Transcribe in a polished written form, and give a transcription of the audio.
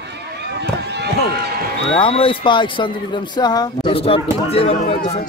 राम्रो spike Sanju Bikram Shah, best of team जे भन्नुभएको छ।